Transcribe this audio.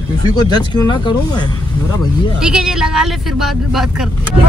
किसी को जज क्यों ना करूं मैं, मेरा भैया। ठीक है ये लगा ले, फिर बाद में बात करते हैं।